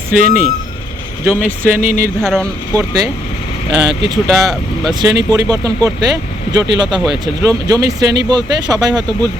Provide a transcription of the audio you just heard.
জমির শ্রেণী নির্ধারণ করতে কিছুটা শ্রেণী পরিবর্তন করতে জটিলতা হয়েছে। জমির শ্রেণী বলতে সবাই হয়তো।